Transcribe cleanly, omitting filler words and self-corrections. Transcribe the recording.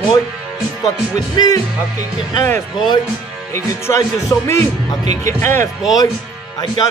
Boy. You fuck with me, I'll kick your ass, boy. If you try to show me, I'll kick your ass, boy. I got.